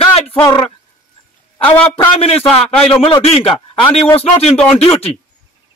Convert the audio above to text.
Guide for our Prime Minister Raila Amolo Odinga, and he was not on duty.